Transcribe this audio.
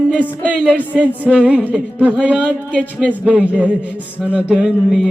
Ne söylersen söyle, bu hayat geçmez böyle, sana dönmeyecek.